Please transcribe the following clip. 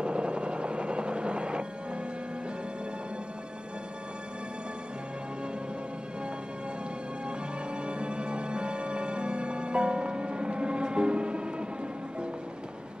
(no speech)